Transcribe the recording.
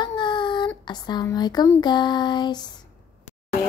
Assalamualaikum guys.